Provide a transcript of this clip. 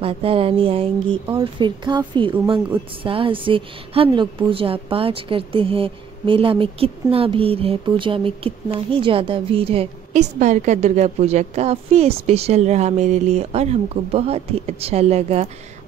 माता रानी आएंगी और फिर काफ़ी उमंग उत्साह से हम लोग पूजा पाठ करते हैं। मेला में कितना भीड़ है, पूजा में कितना ही ज़्यादा भीड़ है। इस बार का दुर्गा पूजा काफ़ी स्पेशल रहा मेरे लिए और हमको बहुत ही अच्छा लगा।